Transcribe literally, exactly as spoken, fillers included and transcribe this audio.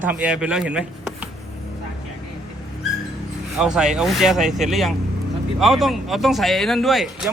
ทำแอร์ไปแล้วเห็นไหม เอาใส่เอากุญแจใส่เสร็จหรือยัง เอาต้องเอาต้องใส่ไอ้นั่นด้วยยัง